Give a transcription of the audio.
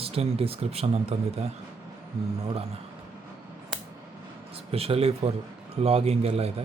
ಇನ್ description ಅಂತಂದಿದೆ, ನೋಡೋಣ. Specially for vlogging ಎಲ್ಲ ಇದೆ.